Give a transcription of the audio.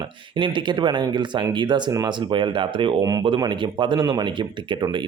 ഇനി ടിക്കറ്റ് വേണമെങ്കിൽ സംഗീത സിനിമാസിൽ പോയാൽ രാത്രി 9 മണിക്കും 11 മണിക്കും ടിക്കറ്റുണ്ട്.